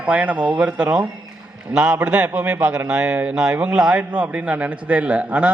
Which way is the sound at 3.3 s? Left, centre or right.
Centre.